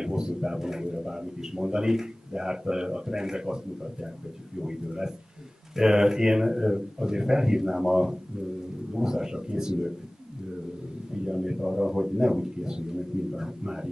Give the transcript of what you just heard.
Hosszú távon előre bármit is mondani, de hát a trendek azt mutatják, hogy jó idő lesz. Én azért felhívnám a úszásra készülők figyelmét arra, hogy ne úgy készüljenek, mint a már.